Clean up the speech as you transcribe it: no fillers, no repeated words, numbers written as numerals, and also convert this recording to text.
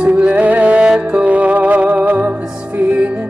To let go of this feeling.